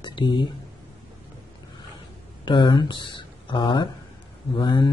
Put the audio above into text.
Three terms are 1,